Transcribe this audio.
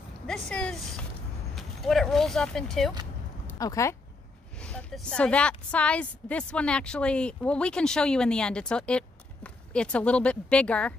This is what it rolls up into. Okay. About this size. So that size, this one actually, well, we can show you in the end. It's a little bit bigger.